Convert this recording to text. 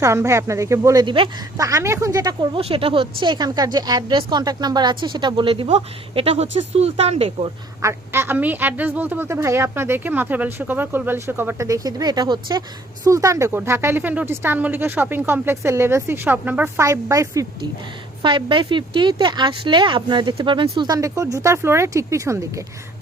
শাওন ভাই আপনাদেরকে বলে দিবে। তো আমি এখন যেটা করব সেটা হচ্ছে এখানকার যে address, contact number আছে সেটা বলে দিব। এটা হচ্ছে সুলতান ডেকোর। আর আমি অ্যাড্রেস বলতে বলতে ভাই আপনাদেরকে মাথার বালিশের কভার, কোল বালিশের কভারটা দেখিয়ে দিবে। এটা হচ্ছে সুলতান decor, Dhaka elephant road, eastern Mallika shopping কমপ্লেক্সের level 6, shop number 5/50। 5/50-তে আসলে আপনারা দেখতে পারবেন সুলতান ডেকোর, জুতার ফ্লোরের ঠিক পিছন দিকে।